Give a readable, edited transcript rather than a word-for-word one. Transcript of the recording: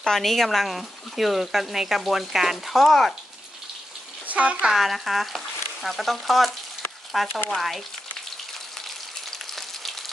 ตอนนี้กำลังอยู่ในกระบวนการทอด ปลานะคะ เราก็ต้องทอด ปลาสวาย